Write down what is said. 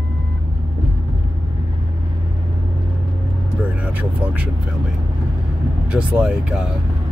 Very natural function, family. Just like